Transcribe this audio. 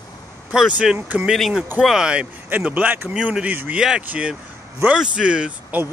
person committing a crime and the black community's reaction versus a